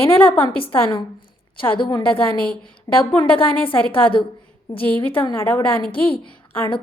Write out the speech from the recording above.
నేనెలా పంపిస్తాను? చదువు ఉండగానే డబ్బు ఉండగానే సరికాదు. జీవితం నడవడానికి.